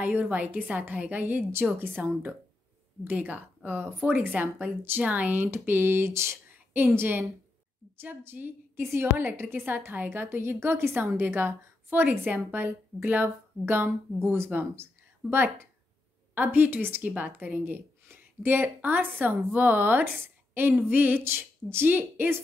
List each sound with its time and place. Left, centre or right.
0.0 s a woman's voice: right
5.5 s a woman's voice: right
6.7 s a woman's voice: right
14.8 s a sound: right
16.3 s a woman's voice: right
17.0 s a woman's voice: right
18.0 s a sound: right
18.8 s a woman's voice: right